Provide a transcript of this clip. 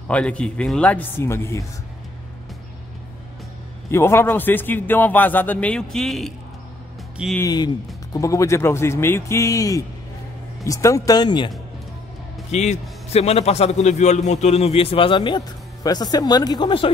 Olha aqui, vem lá de cima, guerreiros. E eu vou falar pra vocês que deu uma vazada meio que, como é que eu vou dizer pra vocês? Meio que instantânea. Que semana passada, quando eu vi o óleo do motor, eu não vi esse vazamento. Foi essa semana que começou.